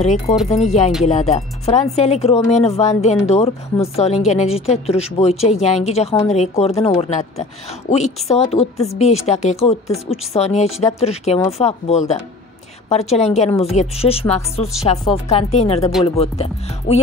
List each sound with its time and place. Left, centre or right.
0.0 s a woman's voice: left